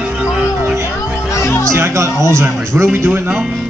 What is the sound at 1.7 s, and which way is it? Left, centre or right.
Speech, right.